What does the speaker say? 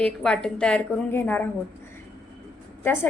एक वाटण तयार करून घेणार आहोत. त्यासाठी.